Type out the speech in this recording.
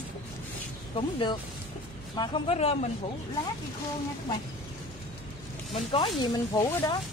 Cũng được. Mà không có rơm mình phủ lá cây khô nha các bạn. Mình có gì mình phủ cái đó.